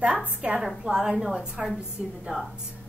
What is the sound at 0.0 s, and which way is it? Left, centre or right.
A woman's voice, right.